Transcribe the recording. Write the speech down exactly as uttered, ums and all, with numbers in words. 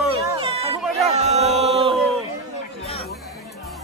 Hạnh phúc em nhá.